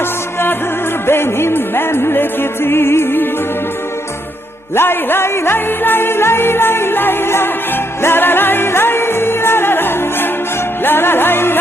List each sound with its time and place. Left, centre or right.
1.0 s music: left
4.7 s music: left